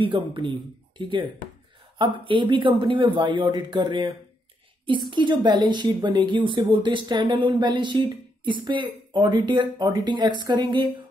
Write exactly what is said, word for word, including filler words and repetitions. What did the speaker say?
Company, ठीक है। अब A B company में वाई ऑडिट कर रहे हैं, इसकी जो बैलेंस शीट बनेगी उसे बोलते हैं stand alone balance sheet. इस पे auditor auditing x करेंगे।